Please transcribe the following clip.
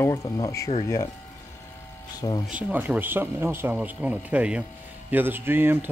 North, I'm not sure yet. So it seemed like there was something else I was going to tell you. Yeah, this GM.